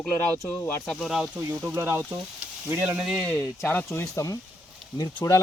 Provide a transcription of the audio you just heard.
రావచ్చు, వాట్సాప్లో రావచ్చు, యూట్యూబ్లో రావచ్చు. వీడియోలు అనేది చాలా చూపిస్తాము. మీరు చూడాలి.